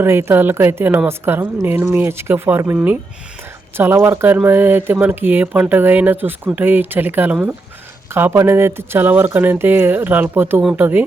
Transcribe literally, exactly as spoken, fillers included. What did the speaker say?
రైతులకు అయితే నమస్కారం. నేను మీ హెచ్కే ఫార్మింగ్ని. చాలా వరకు అయితే మనకి ఏ పంటగా అయినా చూసుకుంటే ఈ చలికాలము కాపు అనేది అయితే చాలా వరకు అనేది రాలిపోతూ ఉంటుంది.